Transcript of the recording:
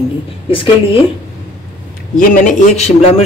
इसके लिए ये मैंने एक शिमला मिर्च।